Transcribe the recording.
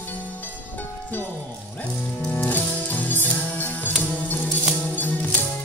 それ。